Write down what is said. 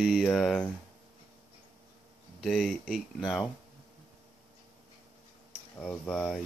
Day 8 now of